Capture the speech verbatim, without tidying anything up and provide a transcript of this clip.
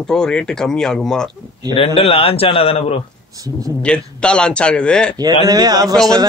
Bro rate கம்மி ஆகுமா? ரெண்டும் லான்ச் ஆனா தானே ப்ரோ. கெத்தா லான்ச் ஆகுது. ஏற்கனவே இப்போ வந்து.